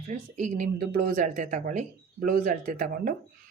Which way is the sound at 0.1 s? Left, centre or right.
Right.